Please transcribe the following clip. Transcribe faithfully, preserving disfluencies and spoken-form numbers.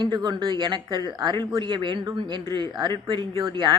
கொண்டு எனக்கு அருள் புரிய வேண்டும் என்று அருட்பெருஞ்சோதி.